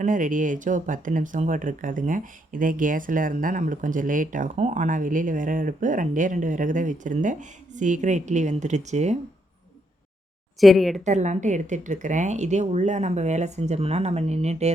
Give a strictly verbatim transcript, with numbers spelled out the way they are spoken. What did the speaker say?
Ready ஆயிடுச்சு. ஒரு பத்து நிமிஷம் கூட இருக்காதுங்க. இதே கேஸில் இருந்தால் நம்மளுக்கு கொஞ்சம் லேட் ஆகும். ஆனால் வெளியில் விறகு அடுப்பு ரெண்டே ரெண்டு விறகு தான் வச்சுருந்தேன். சீக்கிரம் இட்லி வந்துருச்சு. சரி எடுத்துடலான்ட்டு எடுத்துகிட்ருக்கிறேன். இதே உள்ளே நம்ம வேலை செஞ்சோம்னா நம்ம நின்றுட்டே.